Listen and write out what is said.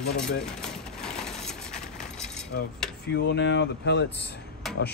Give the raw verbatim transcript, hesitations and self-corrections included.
A little bit of fuel now, the pellets. I'll